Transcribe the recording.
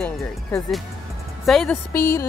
Because if, say the speed